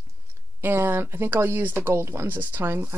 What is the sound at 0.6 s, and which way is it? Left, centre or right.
Speech, right.